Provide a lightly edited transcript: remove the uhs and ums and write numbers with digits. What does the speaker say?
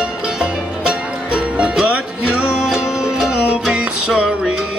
But you'll be sorry.